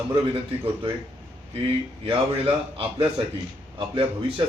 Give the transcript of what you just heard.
नम्र विनंती करतोय की यावेळेला आपल्यासाठी, आपल्या भविष्यासाठी.